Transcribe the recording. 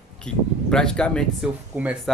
Que praticamente se eu começar